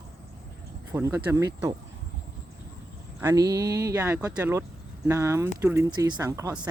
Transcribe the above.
ฝนก็จะไม่ตก อันนี้ยายก็จะลดน้ำจุลินทรีย์สังเคราะห์แส